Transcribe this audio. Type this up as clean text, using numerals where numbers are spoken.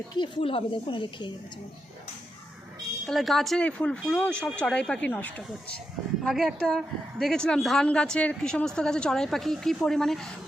কী ফুল হবে দেখুন, এই যে খেয়ে গেছে। তাহলে গাছের এই ফুলগুলো সব চড়াই পাখি নষ্ট করছে। আগে একটা দেখেছিলাম ধান গাছের কী সমস্ত গাছে চড়াই পাখি কী পরিমাণে।